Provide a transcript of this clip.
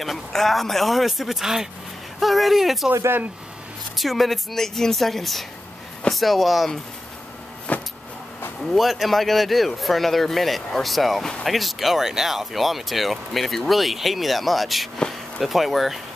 And my arm is super tired already, and it's only been 2 minutes and 18 seconds. So, what am I going to do for another minute or so? I can just go right now if you want me to. I mean, if you really hate me that much, to the point where